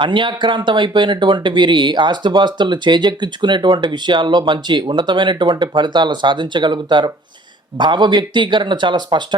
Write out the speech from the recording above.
అన్యాక్రాంతమైపోయినటువంటి వీరి ఆస్తిపాస్తులు చేజెక్కించుకునేటువంటి విషయాల్లో మంచి ఉన్నతమైనటువంటి ఫలితాలు సాధించగలుగుతారు. భావ వ్యక్తీకరణ చాలా స్పష్టంగా.